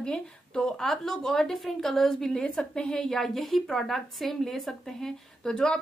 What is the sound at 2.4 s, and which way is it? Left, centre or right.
Speech, left.